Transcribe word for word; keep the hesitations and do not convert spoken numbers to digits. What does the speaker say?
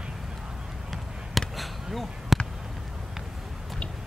You.